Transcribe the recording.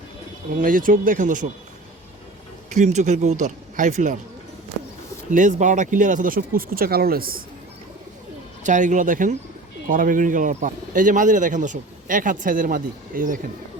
এবং এই যে চোখ দেখেন দর্শক, ক্রিম চোখের কবুতর, হাই ফ্লার, লেজ 12টা ক্লিয়ার আছে দর্শক, কুচকুচা কালো লেজ। চারিগুলো দেখেন কড়া বেগুনি কালার পা। এই যে মাদিরা দেখেন দর্শক, এক হাত সাইজের মাদি, এই যে দেখেন।